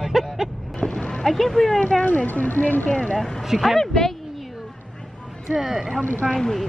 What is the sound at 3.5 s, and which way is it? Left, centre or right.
Speech, centre.